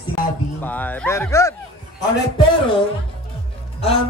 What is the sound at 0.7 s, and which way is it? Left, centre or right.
Bow-wow, centre.